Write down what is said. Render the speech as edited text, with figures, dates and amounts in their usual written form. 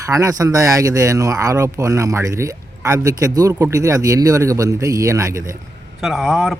ಹಣ ಸಂದಾಯ ಆಗಿದೆ ಎನ್ನುವ ಆರೋಪವನ್ನು ಮಾಡಿದ್ರಿ. ಅದಕ್ಕೆ ದೂರು ಕೊಟ್ಟಿದ್ರಿ, ಅದು ಎಲ್ಲಿವರೆಗೆ ಬಂದಿದೆ, ಏನಾಗಿದೆ? ಸರ್, 6.